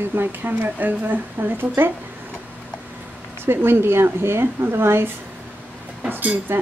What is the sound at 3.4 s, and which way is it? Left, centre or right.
A woman's voice, right.